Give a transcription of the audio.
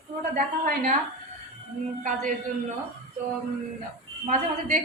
পুরোটা দেখা হয় না কাজের জন্য, তো মাঝে মাঝে।